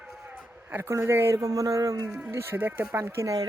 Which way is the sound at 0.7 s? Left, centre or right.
Right.